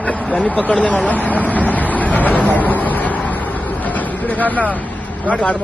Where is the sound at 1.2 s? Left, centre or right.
Left.